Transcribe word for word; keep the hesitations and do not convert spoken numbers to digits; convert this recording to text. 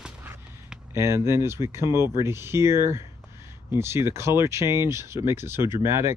And then as we come over to here, you can see the color change, so it makes it so dramatic.